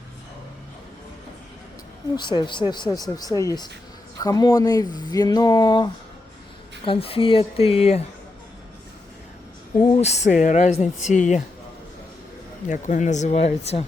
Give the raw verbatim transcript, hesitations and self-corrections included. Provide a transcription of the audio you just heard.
Ну, все, все, все, все, все є. Хамони, вино, конфеты. Усе, різні ці, як вони називаються.